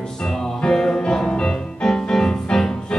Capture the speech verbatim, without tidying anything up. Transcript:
Saw her one.